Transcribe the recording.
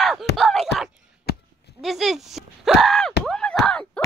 Oh my god! This is... Oh my god!